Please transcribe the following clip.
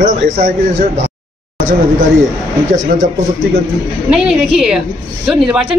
Madam, ऐसा है कि जैसे निर्वाचन अधिकारी है, उनकी सनद जब्त हो सकती है? नहीं, देखिए, जो निर्वाचन।